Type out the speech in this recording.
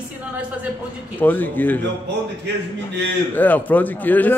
Ensina nós a fazer pão de queijo. Pão de queijo. Meu pão de queijo mineiro. É, o pão de queijo.